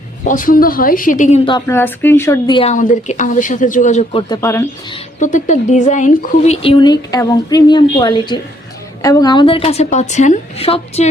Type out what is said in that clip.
পছন্দ হয় সেটি কিন্তু আপনারা স্ক্রিনশট দিয়ে আমাদের সাথে যোগাযোগ করতে পারেন। প্রত্যেকটা ডিজাইন খুবই ইউনিক এবং প্রিমিয়াম কোয়ালিটি, এবং আমাদের কাছে পাচ্ছেন সবচেয়ে।